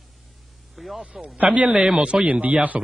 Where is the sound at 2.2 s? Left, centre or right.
Right.